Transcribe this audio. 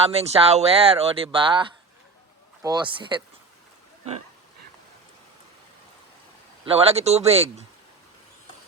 Aming shower, o di ba? Faucet. Wala, wala tubig.